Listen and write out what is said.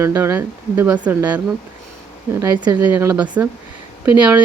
ഉണ്ട്. അവിടെ രണ്ട് ബസ്സുണ്ടായിരുന്നു. റൈറ്റ് സൈഡിൽ ഞങ്ങളുടെ ബസ്. പിന്നെ അവിടെ.